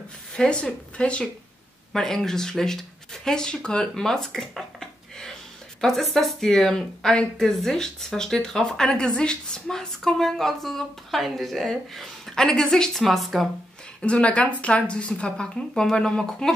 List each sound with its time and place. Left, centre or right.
0.4 s speech: centre
1.9 s speech: centre
14.0 s speech: centre